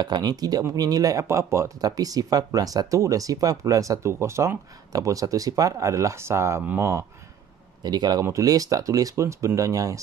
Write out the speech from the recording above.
Belakang ini tidak mempunyai nilai apa-apa, tetapi 0.1 dan 0.10 ataupun 10 adalah sama. Jadi kalau kamu tulis, tak tulis pun bendanya.